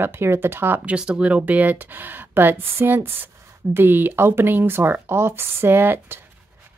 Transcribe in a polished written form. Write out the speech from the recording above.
Up here at the top just a little bit, but since the openings are offset,